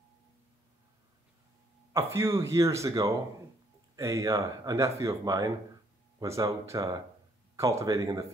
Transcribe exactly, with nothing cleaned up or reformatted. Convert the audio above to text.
A few years ago, a, uh, a nephew of mine was out uh, cultivating in the